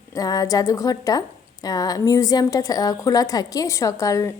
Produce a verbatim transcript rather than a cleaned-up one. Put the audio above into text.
জাদুঘরটা, মিউজিয়ামটা খোলা থাকে সকাল।